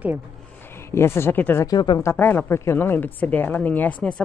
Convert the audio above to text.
E essas jaquetas aqui eu vou perguntar pra ela, porque eu não lembro de ser dela, nem essa, nem essa.